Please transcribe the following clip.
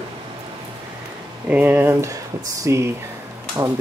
And let's see, on